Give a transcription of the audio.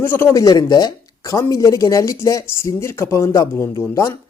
Günümüz otomobillerinde kam milleri genellikle silindir kapağında bulunduğundan.